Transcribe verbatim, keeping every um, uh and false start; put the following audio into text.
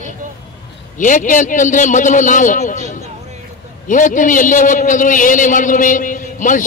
ಏಕೆ ಅಂತಂದ್ರೆ ಮೊದಲು ನಾವು ಹೇಳ್ತೀವಿ, ಎಲ್ಲೇ ಹೋಗ್ತಿದ್ರು ಏನೇ ಮಾಡಿದ್ರು ಮನುಷ್ಯ.